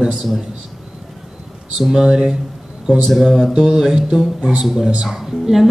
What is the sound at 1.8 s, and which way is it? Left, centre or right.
Speech, centre.